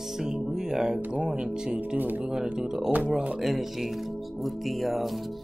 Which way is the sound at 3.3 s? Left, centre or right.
Centre.